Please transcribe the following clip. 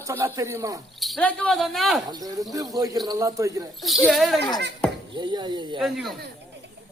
சொன்னா தெரியுமா? விளக்கமா சொன்னா அந்த இருந்து துவைக்கிறேன், நல்லா துவைக்கிறேன். ஏழுங்க. ஐயா ஐயா. தெரிஞ்சுக்கோ.